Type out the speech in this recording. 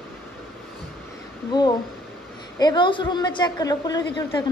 वो एक बार उस रूम में चेक कर लो, कूलर की जरूरत है।